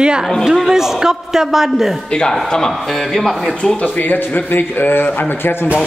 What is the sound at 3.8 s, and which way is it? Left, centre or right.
A man's voice, left.